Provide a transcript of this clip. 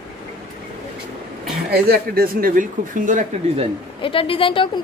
এই যে একটা ড্রেসিং টেবিল, খুব সুন্দর একটা ডিজাইন। এটার ডিজাইনটাও কিন্তু।